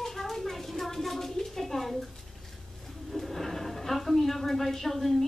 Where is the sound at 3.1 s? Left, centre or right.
Centre.